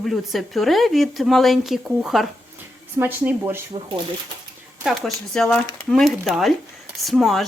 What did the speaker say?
Люблю це пюре від "Маленький кухар". Смачний борщ виходить. Також взяла мигдаль, смажений.